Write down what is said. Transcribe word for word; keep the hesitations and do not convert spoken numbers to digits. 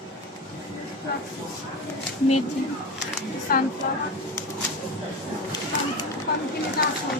মেথি, sunflower, pumpkin এটা আছে।